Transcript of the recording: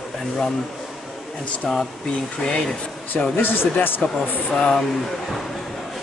And run and start being creative. So this is the desktop of